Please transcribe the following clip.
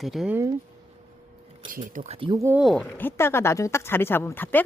들을 뒤에도 요거 했다가 나중에 딱 자리 잡으면 다 빼.